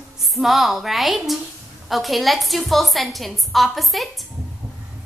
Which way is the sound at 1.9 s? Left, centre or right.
Centre.